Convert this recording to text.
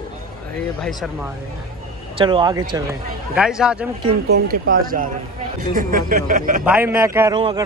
अरे भाई शर्मा रहे हैं, चलो आगे चल रहे हैं। गाइस आज हम किंग कॉन्ग के पास जा रहे हैं। भाई मैं कह रहा हूँ अगर।